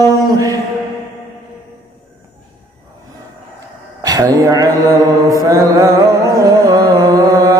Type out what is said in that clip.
Hayya 'alal falah.